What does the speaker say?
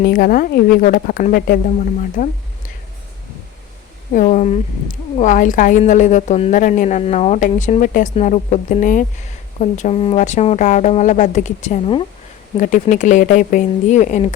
కదా, ఇవి కూడా పక్కన పెట్టేద్దాం అనమాట. ఆయిల్ కాగిందో లేదో తొందర, నేను అన్నా టెన్షన్ పెట్టేస్తున్నారు. పొద్దున్నే కొంచెం వర్షం రావడం వల్ల బద్దకిచ్చాను, ఇంకా టిఫిన్కి లేట్ అయిపోయింది. వెనక.